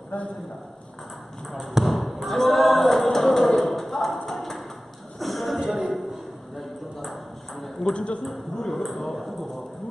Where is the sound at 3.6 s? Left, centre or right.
Centre.